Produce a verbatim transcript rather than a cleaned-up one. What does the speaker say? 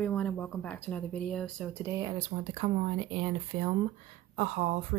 Everyone, and welcome back to another video. So today I just wanted to come on and film a haul for